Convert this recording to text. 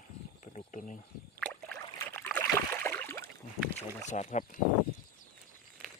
ปลาดุกตัวหนึ่ง ใส่กระสอบครับ